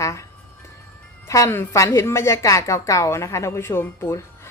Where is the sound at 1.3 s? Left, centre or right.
Left.